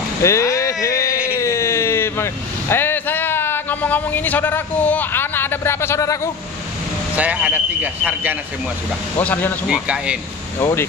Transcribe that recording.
Saya ngomong-ngomong ini saudaraku, anak ada berapa saudaraku? Saya ada 3, sarjana semua sudah. Oh, sarjana semua. Di KN. Oh, di